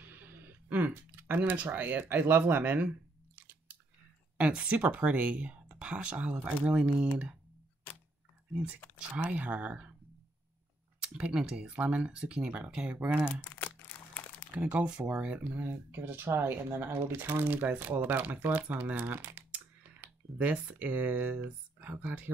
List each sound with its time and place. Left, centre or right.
0.0 s speech: right
4.4 s speech: centre
9.1 s speech: right
11.0 s speech: centre
13.4 s crumpling: left
14.5 s speech: centre